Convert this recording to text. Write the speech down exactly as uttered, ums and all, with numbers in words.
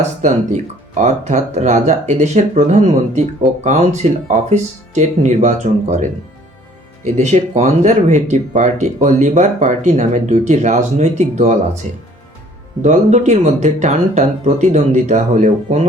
রাজতান্ত্রিক, অর্থাৎ রাজা এদেশের প্রধানমন্ত্রী ও council of state নির্বাচন করেন। এদেশে কনজারভেটিভ পার্টি ও লেবার পার্টি নামে দুটি রাজনৈতিক দল আছে। দল দুটির মধ্যে টানটান প্রতিদ্বন্দ্বিতা হলেও কোনো।